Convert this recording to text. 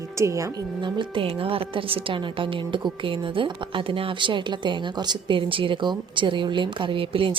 ചെയ്യാം. ഇന്ന് നമ്മൾ തേങ്ങ വറുത്തരച്ചിട്ടാണ് കേട്ടോ ഞണ്ട് കുക്ക് ചെയ്യുന്നത്. അപ്പോൾ അതിനാവശ്യമായിട്ടുള്ള തേങ്ങ കുറച്ച് പെരുംജീരകവും ചെറിയുള്ളിയും കറിവേപ്പിലയും.